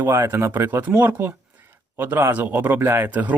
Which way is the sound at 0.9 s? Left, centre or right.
Right.